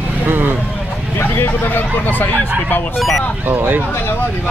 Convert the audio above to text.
Bibigay ko na lang to na 6, may bawas pa. Okay.